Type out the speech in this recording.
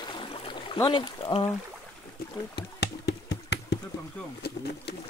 No need. Sir Pangchong.